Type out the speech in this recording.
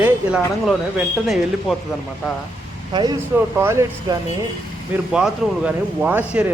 ఇలా అనంలోనే వెంటనే వెళ్ళిపోతుంది అనమాట. టైల్స్ టాయిలెట్స్ కానీ మీరు బాత్రూమ్లు కానీ వాష్.